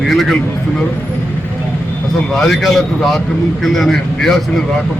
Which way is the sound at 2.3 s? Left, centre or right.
Centre.